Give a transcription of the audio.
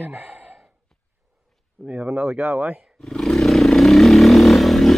Let me have another go, eh?